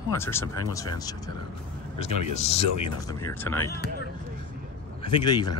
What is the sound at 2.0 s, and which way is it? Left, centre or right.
Speech, left.